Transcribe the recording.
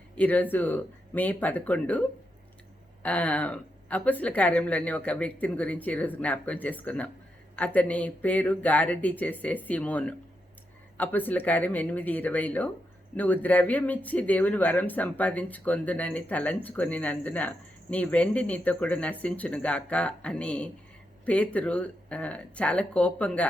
ఈరోజు మే 11 అపొస్తలుల కార్యంలోని ఒక వ్యక్తిని గురించి ఈరోజు జ్ఞాపకం చేసుకుందాం. అతని పేరు గారడీ చేసే సీమోను. అపొస్తలుల కార్యం 8:20లో నువ్వు ద్రవ్యమిచ్చి దేవుని వరం సంపాదించుకొందునని తలంచుకొనినందున నీ వెండి నీతో కూడా నశించునుగాక అని పేతురు చాలా కోపంగా.